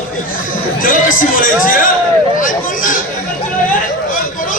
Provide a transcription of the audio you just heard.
तेव्हा कशी बोलायची हा? काय बोलला? कोण?